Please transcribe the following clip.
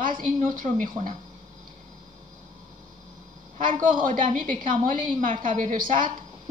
این نوت رو می‌خونم. هرگاه آدمی به کمال این مرتبه رسد.